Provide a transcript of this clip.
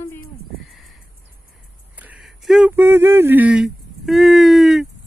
Siapa tali?